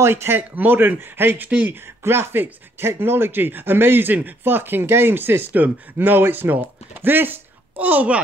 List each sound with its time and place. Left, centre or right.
0.0 s speech: right
0.4 s speech: right
2.0 s speech: right